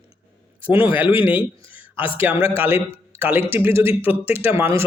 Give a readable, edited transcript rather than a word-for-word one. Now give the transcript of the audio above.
কোনো ভ্যালুই নেই। আজকে আমরা কালেকটিভলি যদি প্রত্যেকটা মানুষ।